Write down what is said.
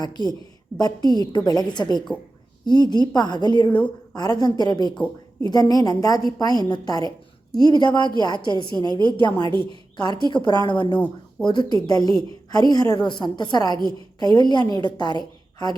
ಹಾಕಿ ಬತ್ತಿ ಇಟ್ಟು ಬೆಳಗಿಸಬೇಕು. ಈ ದೀಪ ಹಗಲಿರುಳು ಆರದಂತಿರಬೇಕು. ಇದನ್ನೇ ನಂದಾದೀಪ ಎನ್ನುತ್ತಾರೆ. ಈ ವಿಧವಾಗಿ ಆಚರಿಸಿ ನೈವೇದ್ಯ ಮಾಡಿ ಕಾರ್ತೀಕ ಪುರಾಣವನ್ನು ಓದುತ್ತಿದ್ದಲ್ಲಿ ಹರಿಹರರು ಸಂತಸರಾಗಿ ಕೈವಲ್ಯ ನೀಡುತ್ತಾರೆ. ಹಾಗೆ.